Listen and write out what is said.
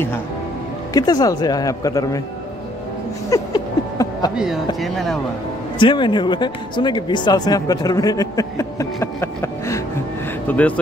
हाँ। कितने साल से आए हैं आप कतर में? अभी 6 महीना हुआ। 6 महीने हुए। सुने कि 20 साल से आप कतर में। तो दोस्तों।